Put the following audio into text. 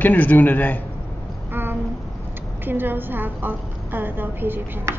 Kinders doing today? Kinders have the PJ Pants.